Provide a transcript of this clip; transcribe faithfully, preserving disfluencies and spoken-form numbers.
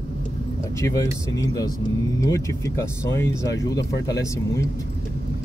Ativa aí o sininho das notificações, ajuda, fortalece muito.